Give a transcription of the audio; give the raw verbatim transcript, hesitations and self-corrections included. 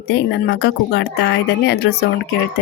ನನ್ನ ಮಗ ಕೂಗಾಡ್ತಾ ಇದ್ದಾನೆ, ಅದ್ರ ಸೌಂಡ್ ಕೇಳ್ತಾ.